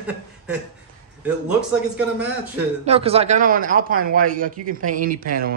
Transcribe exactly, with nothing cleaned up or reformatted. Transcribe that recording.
It looks like it's gonna match it. No, because like I know on Alpine White, like you can paint any panel.